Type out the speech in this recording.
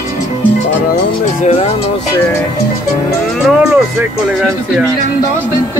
¿Para dónde será? No sé. No lo sé, colegancia.